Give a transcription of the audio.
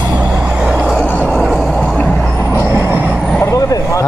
कर दोगे फिर?